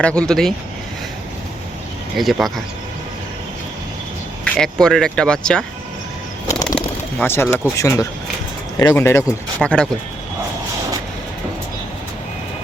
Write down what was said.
পাখাটা খুলতো দেখি। এই যে পাখা, এক পরের একটা বাচ্চা, মাশাআল্লাহ খুব সুন্দর। এটা কোনটা? এটা খুল, পাখাটা খুল।